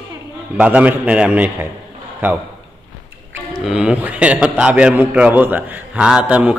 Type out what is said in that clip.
বাদামের সাথে এমনি খায়, খাও। মুখে তাবিয়ার মুখটার অবস্থা, হাত আর মুখ।